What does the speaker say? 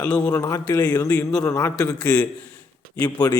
அல்லது ஒரு நாட்டிலே இருந்து இன்னொரு நாட்டிற்கு இப்படி.